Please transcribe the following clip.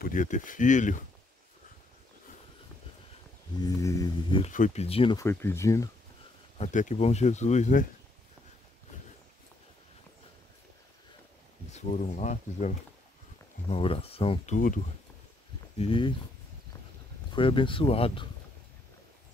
Podia ter filho. E ele foi pedindo, foi pedindo, até que bom Jesus, né? Eles foram lá, fizeram uma oração, tudo, e foi abençoado.